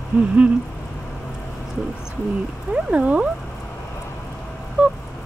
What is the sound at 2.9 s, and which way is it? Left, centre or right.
Speech, centre.